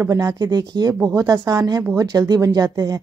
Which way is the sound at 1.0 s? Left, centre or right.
Right.